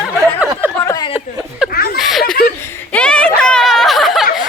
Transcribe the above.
বড় হয়ে গেছে। এই তো।